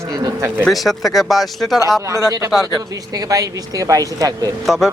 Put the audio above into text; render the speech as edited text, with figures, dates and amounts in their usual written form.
KG দুধ থাকবে। 20 থেকে 22 লিটার আপনার একটা টার্গেট। 20 থেকে 22, 20 থেকে 22 থাকবে। তবে।